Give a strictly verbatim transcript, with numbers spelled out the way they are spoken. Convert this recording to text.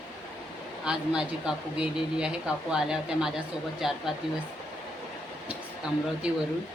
आज माझी काकू गेलेली आहे. काकू आल्या होत्या माझ्यासोबत चार पाच दिवस अमरावतीवरून.